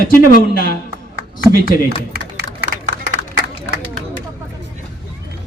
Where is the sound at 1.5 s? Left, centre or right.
Left.